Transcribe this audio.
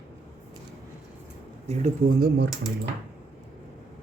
இடுப்பு வந்து மார்க் பண்ணிக்கலாம்.